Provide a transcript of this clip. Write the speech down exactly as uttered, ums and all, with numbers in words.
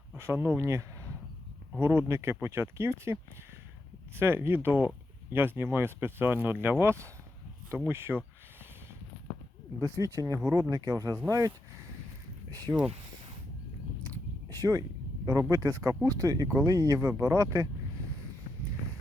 Шановні городники-початківці, це відео я знімаю спеціально для вас, тому що досвідчені городники вже знають, що, що робити з капустою і коли її вибирати.